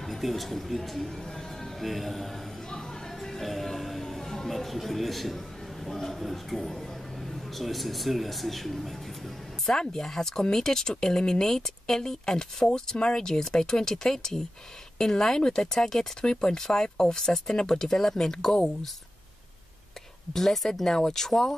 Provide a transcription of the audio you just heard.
The girls completing their matriculation on grade 12. So it's a serious issue in my chiefdom. Zambia has committed to eliminate early and forced marriages by 2030, in line with the target 3.5 of Sustainable Development Goals. Blessed Nawachwa,